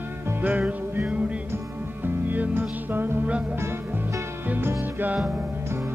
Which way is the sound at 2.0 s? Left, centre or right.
Right.